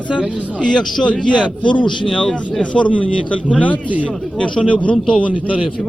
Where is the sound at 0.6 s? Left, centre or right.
Left.